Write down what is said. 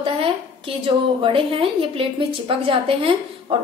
होता है कि जो वड़े हैं ये प्लेट में चिपक जाते हैं और।